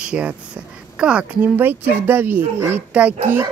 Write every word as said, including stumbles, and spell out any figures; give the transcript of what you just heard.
Как к ним войти в доверие? Ведь такие.